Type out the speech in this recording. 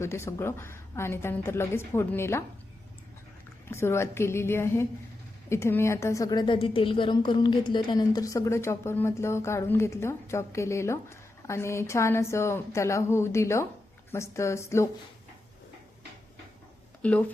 ते सगळं आणि त्यानंतर लगेच फोडणीला सुरुवात केलेली आहे. इथे मी आता सगळ्यात आधी तेल गरम करून घेतलं, त्यानंतर सगळं चॉपरमधलं काढून घेतलं चॉप केलेलं आणि छान असं त्याला होऊ दिलं मस्त स्लो लो.